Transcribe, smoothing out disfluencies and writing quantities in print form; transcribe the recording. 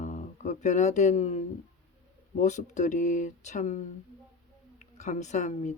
그 변화된 모습들이 참 감사합니다.